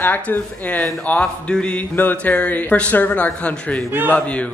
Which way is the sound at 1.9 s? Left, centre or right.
Left.